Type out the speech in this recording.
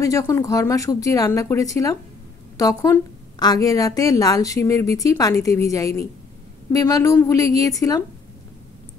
আমি যখন ঘরমা সবজি রান্না করেছিলাম তখন আগের রাতে লাল শিমের বিচি পানিতে ভিজাইনি, বেমালুম ভুলে গিয়েছিলাম।